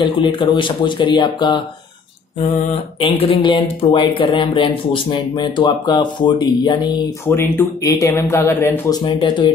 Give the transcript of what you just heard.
calculate करोगे, suppose करिए आपका anchoring length provide कर रहे हैं हम रेनफोर्समेंट में, तो आपका 4D यानी 4 × 8 mm का अगर रेनफोर्समेंट है तो